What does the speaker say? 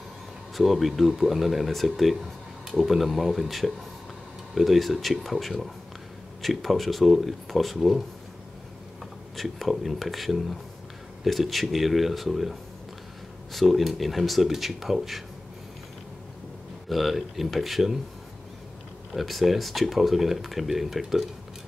So what we do, put under the anesthetic, open the mouth and check whether it's a cheek pouch or not. Cheek pouch also is possible. Cheek pouch impaction. That's the cheek area. So yeah. So in hamster, be cheek pouch, impaction, abscess, cheek pouch can be infected.